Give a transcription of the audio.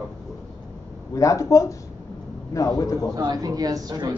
Without the quotes? No, with the quotes. No, I think he has strings.